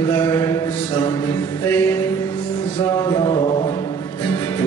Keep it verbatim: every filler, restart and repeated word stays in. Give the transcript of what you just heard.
Learn some things along.